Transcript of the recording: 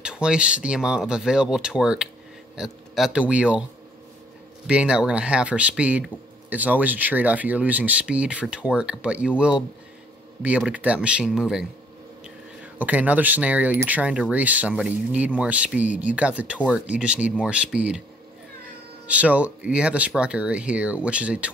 Twice the amount of available torque at the wheel, being that we're going to halve our speed. It's always a trade-off. You're losing speed for torque, but you will be able to get that machine moving. Okay, another scenario, you're trying to race somebody. You need more speed. You got the torque, you just need more speed. So you have the sprocket right here, which is a